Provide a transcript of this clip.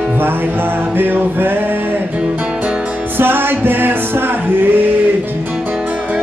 Vai lá, meu velho, sai dessa rede.